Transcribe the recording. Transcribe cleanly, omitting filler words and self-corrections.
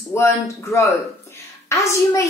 won't grow. As you may